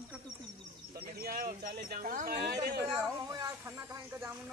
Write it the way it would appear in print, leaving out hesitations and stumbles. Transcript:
तो नहीं आए और साले जामुन खाए आए रहे। यार, यार, खाना खाए का जामुन।